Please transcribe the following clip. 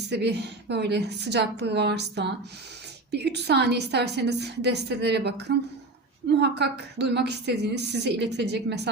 Size bir böyle sıcaklığı varsa bir 3 saniye isterseniz destelere bakın. Muhakkak duymak istediğiniz, size iletilecek mesaj.